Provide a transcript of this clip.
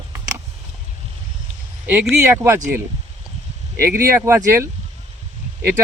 Agri aqua gel, agri aqua gel এটা।